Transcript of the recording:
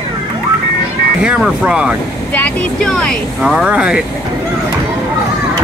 Hammer Frog. Daddy's Choice. All right.